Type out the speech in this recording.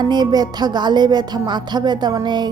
কানে ব্যথা, গালে ব্যথা, মাথা ব্যথা, মানে।